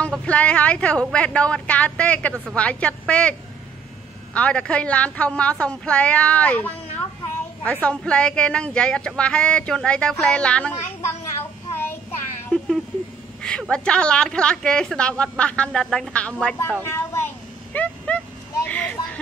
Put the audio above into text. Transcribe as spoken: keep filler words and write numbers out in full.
កំផ្លែហើយធ្វើរូបបេះដូងអត់កើតទេគិតតែសុបាយចិត្តពេកឲ្យតែឃើញឡានធំមកសុំផ្លែហើយហើយសុំផ្លែគេហ្នឹងនិយាយអត់ច្បាស់ទេជួនអីទៅផ្លែឡានហ្នឹង បងណៅផ្លែចា បើចាស់ឡានខ្លះគេស្ដាប់អត់បានដល់ដឹងថាម៉េចទៅ បងណៅវិញ។